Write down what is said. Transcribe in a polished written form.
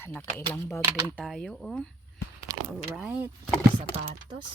Nakailang bag din tayo, oh. Alright. Sapatos.